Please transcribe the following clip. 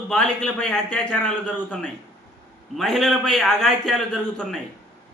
బాలికలపై అత్యాచారాలు జరుగుతున్నాయి, మహిళలపై అఘాయిత్యాలు జరుగుతున్నాయి.